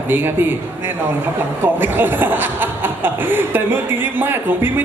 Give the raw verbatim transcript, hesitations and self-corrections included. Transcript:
นี้ครับพี่ แน่นอนครับหลังกอง แต่เมื่อกี้มาดของพี่ไม่